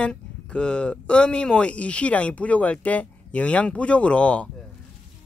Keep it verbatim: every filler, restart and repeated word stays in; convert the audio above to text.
그 어미모의 이시량이 부족할 때 영양 부족으로 예.